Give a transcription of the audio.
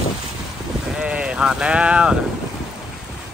ເອີ ຮອດແລ້ວ.